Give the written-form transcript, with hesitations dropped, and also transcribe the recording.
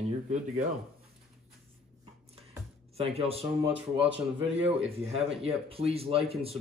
And you're good to go. Thank y'all so much for watching the video. If you haven't yet, please like and subscribe.